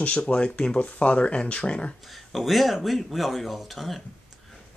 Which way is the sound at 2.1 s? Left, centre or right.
Centre.